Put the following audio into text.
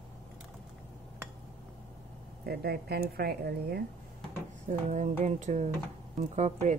that I pan fried earlier. So I'm going to incorporate